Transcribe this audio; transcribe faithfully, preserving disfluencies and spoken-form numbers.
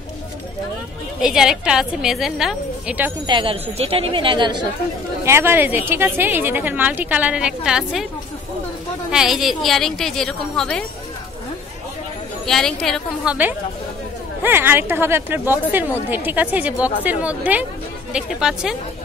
এই যে আরেকটা আছে মেজেন্ডা, এটাও কিন্তু এগারোশো, যেটা নেবেন এগারোশো এভারেজে, ঠিক আছে। এই যে দেখেন মাল্টি কালারের একটা আছে। হ্যাঁ, এই যে ইয়ারিংটা যেরকম হবে, ইয়ারিংটা এরকম হবে। হ্যাঁ, আরেকটা হবে আপনার বক্সের মধ্যে, ঠিক আছে। এই যে বক্সের মধ্যে দেখতে পাচ্ছেন।